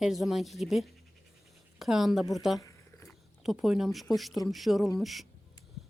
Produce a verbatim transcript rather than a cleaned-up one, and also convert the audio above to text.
Her zamanki gibi. Kaan da burada top oynamış, koşturmuş, yorulmuş.